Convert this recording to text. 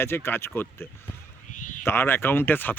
গেছে কাজ করতে, তার অ্যাকাউন্টে।